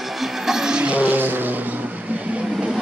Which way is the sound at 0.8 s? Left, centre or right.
Right.